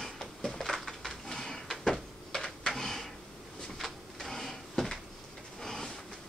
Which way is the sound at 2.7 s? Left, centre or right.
Centre.